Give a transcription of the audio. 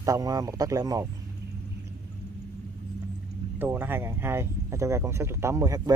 Tông 1 tấc 01, tua nó 2002, nó cho ra công suất là 80 HP.